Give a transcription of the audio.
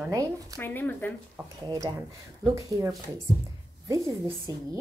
Your name? My name is Dan. Okay, Dan. Look here, please. This is the sea.